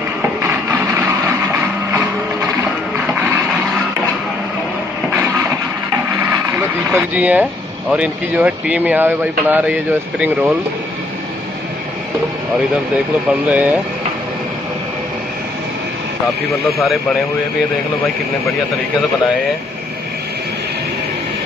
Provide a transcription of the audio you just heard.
दीपक जी हैं और इनकी जो है टीम यहाँ पे भाई बना रही है जो स्प्रिंग रोल। और इधर देख लो बन रहे हैं काफ़ी, मतलब सारे बने हुए भी है। देख लो भाई कितने बढ़िया तरीके से बनाए हैं।